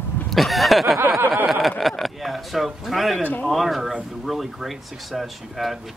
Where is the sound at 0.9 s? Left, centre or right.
Right.